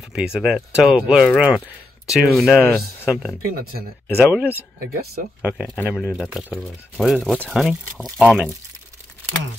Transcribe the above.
A piece of that Toblerone. Tuna something. Peanuts in it. Is that what it is? I guess so. Okay, I never knew that that's what it was. What's honey? Almond.